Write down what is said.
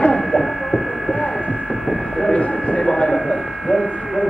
Stay behind that.